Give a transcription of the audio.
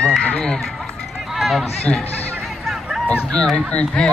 Runs it in. Another 6. Once again, 8th grade parent.